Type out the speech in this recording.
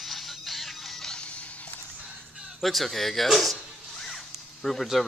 Looks okay, I guess. Rupert's over.